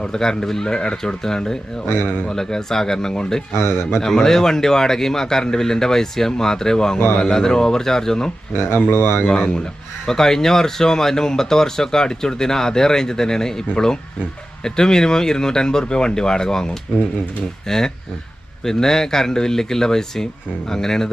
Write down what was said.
അവിടുത്തെ current bill അടച്ചു കൊടുത്തുകൊണ്ട് ഓലൊക്കെ സഹകരണം കൊണ്ട് നമ്മൾ വണ്ടി വാടകയും ആ കറണ്ട് ബില്ലിന്റെ പൈസയും മാത്രമേ വാങ്ങുള്ളൂ. അല്ലാതെ ഒരു ഓവർ ചാർജ് ഒന്നും നമ്മൾ വാങ്ങൂല. ഇപ്പൊ കഴിഞ്ഞ വർഷവും അതിന്റെ മുമ്പത്തെ വർഷമൊക്കെ അടിച്ചു കൊടുത്തതിന് അതേ റേഞ്ചിൽ തന്നെയാണ് ഇപ്പോഴും. ഏറ്റവും മിനിമം 250 റുപ്യ വണ്ടി വാടക വാങ്ങും. പിന്നെ കറണ്ട് ബില്ലിക്കുള്ള പൈസയും അങ്ങനെയാണ്.